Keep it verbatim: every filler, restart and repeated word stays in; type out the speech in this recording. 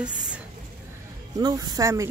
No Family.